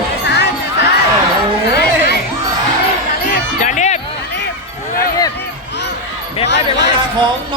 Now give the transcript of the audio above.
โอ้ย อย่ารีบ อย่ารีบ เบรกไว้เบรกไว้ ของ